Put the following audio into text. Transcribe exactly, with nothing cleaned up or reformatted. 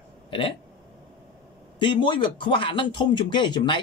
ឃើញទេ? ទីមួយវាខ្វះអានឹងធំជាងគេចំណែក។